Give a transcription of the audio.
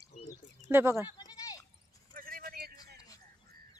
ले पकड़।